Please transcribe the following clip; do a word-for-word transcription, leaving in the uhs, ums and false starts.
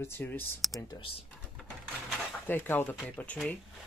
Series printers. Take out the paper tray.